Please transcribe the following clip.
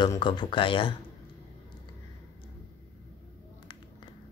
Belum kebuka ya.